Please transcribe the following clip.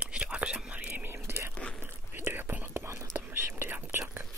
İşte akşamları yemeyeyim diye video yapamadım, anladın mı? Şimdi yapacak.